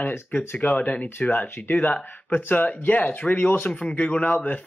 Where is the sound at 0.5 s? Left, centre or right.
Left.